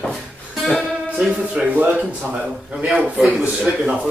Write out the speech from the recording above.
Tea for Three, working title. And the old thing was slipping off.